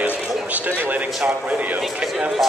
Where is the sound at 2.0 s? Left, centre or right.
Centre.